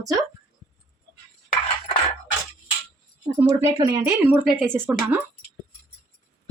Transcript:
నాకు 3 ప్లేట్లు ఉన్నాయండి, నేను 3 ప్లేట్లు వేసేసుకుంటాను.